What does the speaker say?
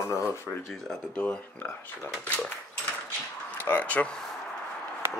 Don't know if Reggie's at the door. Nah, she's not at the door. Alright, chill.